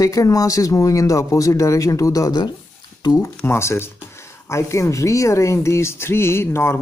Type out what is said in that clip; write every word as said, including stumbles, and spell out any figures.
Second mass is moving in the opposite direction to the other two masses. I can rearrange these three normal.